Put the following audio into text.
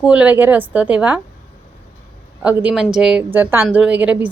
School वगैरे असतं तेव्हा अगदी म्हणजे जर तांदूळ वगैरे.